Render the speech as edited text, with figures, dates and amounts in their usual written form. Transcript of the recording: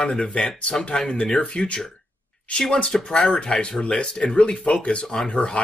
On an event sometime in the near future. She wants to prioritize her list and really focus on her hot.